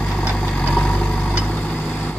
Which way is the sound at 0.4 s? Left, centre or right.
Centre.